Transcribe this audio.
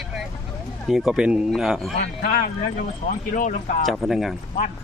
นี่ก็เป็น บ้านท่าเหลืออยู่2 กิโลลงตา เจ้าพนักงาน บ้าน